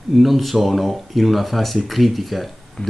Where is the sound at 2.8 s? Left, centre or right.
Left.